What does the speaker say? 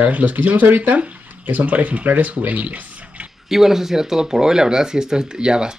Los que hicimos ahorita, que son para ejemplares juveniles. Y bueno, eso será todo por hoy. La verdad, sí estoy ya bastante.